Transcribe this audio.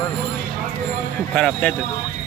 খুব খারাপ, তাই তো?